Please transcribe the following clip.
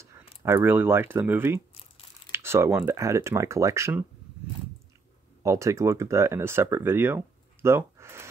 I really liked the movie, so I wanted to add it to my collection. I'll take a look at that in a separate video, though.